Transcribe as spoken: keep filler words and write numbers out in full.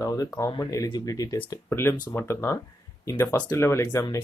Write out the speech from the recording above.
அதாவது common eligibility test prelims மட்டும்தான் இந்த first level examination.